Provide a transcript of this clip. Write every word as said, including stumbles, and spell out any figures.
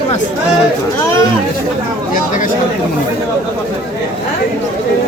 এক জায়গায় সাড়ে তিন মণ।